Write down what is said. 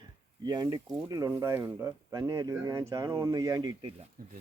ഈ ആണ്ടി കൂടുതലുണ്ടായുണ്ട്. തന്നെ ഞാൻ ചാണകമൊന്നും ഈ ആണ്ടി ഇട്ടില്ല.